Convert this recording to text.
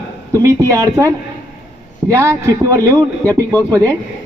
तुम्ही ती अडचण त्या चिठ्ठीवर लिहून त्या पिंक बॉक्समध्ये.